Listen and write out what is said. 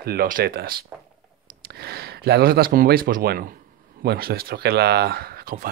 Losetas. Las losetas, como veis, pues bueno, se destroquela con